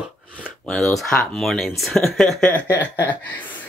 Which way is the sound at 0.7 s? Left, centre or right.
Centre.